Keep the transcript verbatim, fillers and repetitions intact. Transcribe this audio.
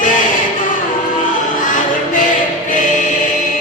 அருள் பெற்றேன்.